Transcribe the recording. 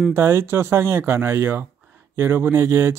다윗조상에 관하여 여러분에게.